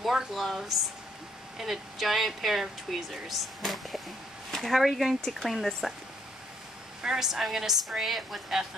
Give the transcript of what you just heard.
More gloves, and a giant pair of tweezers. Okay. How are you going to clean this up? First, I'm going to spray it with ethanol.